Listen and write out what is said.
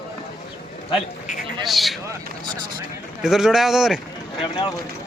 ಇದ್ರ ಜೋಡ ಯಾವ್ದದ ರೀ?